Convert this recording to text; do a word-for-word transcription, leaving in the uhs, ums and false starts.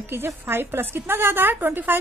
कीजिए five plus कितना ज्यादा है, ट्वेंटी फाइव।